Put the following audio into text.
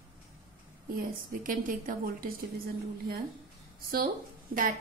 Yes, we can take the voltage division rule here. So that